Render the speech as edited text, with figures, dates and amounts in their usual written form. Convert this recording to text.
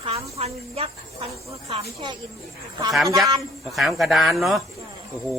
ขามพันยักษ์พันมะขามแช่อิ่ม มะขามยักษ์มะขามกระดานเนาะโอ้โห